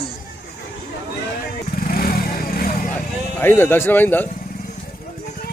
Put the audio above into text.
అయిందా దర్శనం అయిందా?